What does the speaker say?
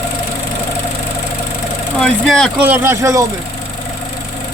No i zmienia kolor na zielony.